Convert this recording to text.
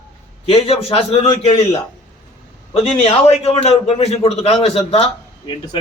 KGF ಶಾಸಕರನ್ನೂ ಕೇಳಿಲ್ಲ. ಮತ್ತೆ ಇನ್ನು ಯಾವ ಹೈಕಮಾಂಡ್ ಅವ್ರಿಗೆ ಪರ್ಮಿಷನ್ ಕೊಡ್ತು ಕಾಂಗ್ರೆಸ್ ಅಂತ? 8.